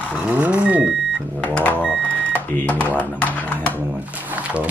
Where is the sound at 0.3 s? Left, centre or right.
Centre.